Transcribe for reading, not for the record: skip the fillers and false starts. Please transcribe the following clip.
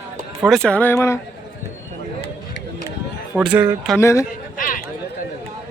Photo చాలా ఏమన్నా photo తన్నేది.